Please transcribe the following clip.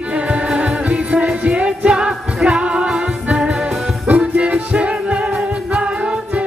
Videli sme dieťa krásne, utešené, narodené.